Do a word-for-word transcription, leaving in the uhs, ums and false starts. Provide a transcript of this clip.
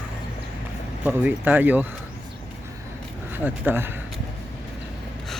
Pauwi tayo. At uh,